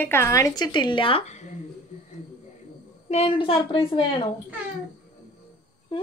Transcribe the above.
കാണിച്ചിട്ടില്ല. ഞാനൊരു സർപ്രൈസ് വേണോ?